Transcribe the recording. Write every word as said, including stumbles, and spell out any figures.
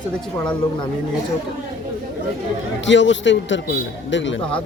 দেখছি পাড়ার লোক নামিয়ে নিয়েছে ওকে। কি অবস্থায় উদ্ধার করলেন দেখলেন? হাত।